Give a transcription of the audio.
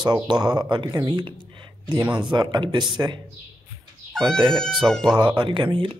صوتها الجميل. دي منظر البسة وده صوتها الجميل.